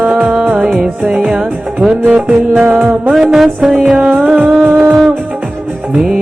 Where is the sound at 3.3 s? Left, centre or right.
Centre.